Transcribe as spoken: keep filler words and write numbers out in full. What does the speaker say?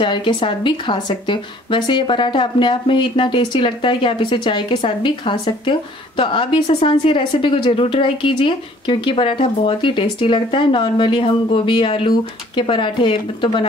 चाय के साथ भी खा सकते हो। वैसे ये पराठा अपने आप में ही इतना टेस्टी लगता है कि आप इसे चाय के साथ भी खा सकते हो। तो आप इस आसान सी रेसिपी को ज़रूर ट्राई कीजिए, क्योंकि पराठा बहुत ही टेस्टी लगता है। नॉर्मली हम गोभी आलू के पराठे तो बना।